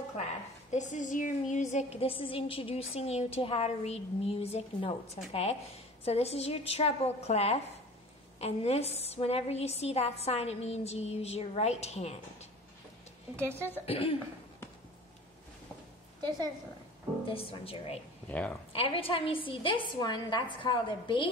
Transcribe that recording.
Clef. This is your music. This is introducing you to how to read music notes, okay? So this is your treble clef. And this, whenever you see that sign, it means you use your right hand. This one's your right. Yeah. Every time you see this one, that's called a bass.